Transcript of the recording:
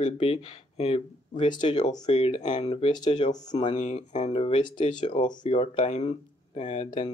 Will be a wastage of feed and wastage of money and wastage of your time. Then.